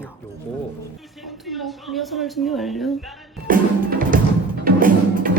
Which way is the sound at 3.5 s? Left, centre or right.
Right.